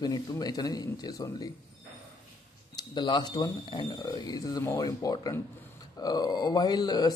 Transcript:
We need to mention in inches only. The last one, and it is more important, while